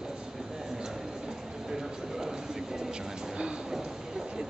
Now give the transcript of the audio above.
Big China.